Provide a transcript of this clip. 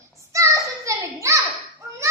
Сталося цими днями у